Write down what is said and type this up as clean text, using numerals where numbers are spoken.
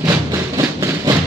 (no speech)